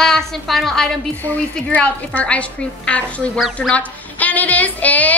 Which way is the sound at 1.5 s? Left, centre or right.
Centre.